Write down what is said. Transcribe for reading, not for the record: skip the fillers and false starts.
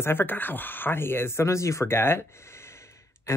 I forgot how hot he is. Sometimes you forget. And